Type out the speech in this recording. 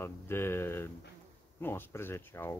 De 19 august.